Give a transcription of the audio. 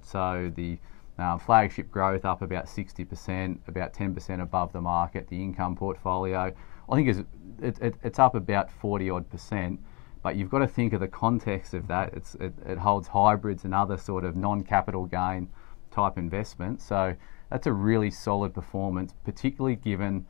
So the flagship growth up about 60%, about 10% above the market. The income portfolio, I think it's up about 40 odd percent. But you've got to think of the context of that. It holds hybrids and other sort of non-capital gain type investments. So that's a really solid performance, particularly given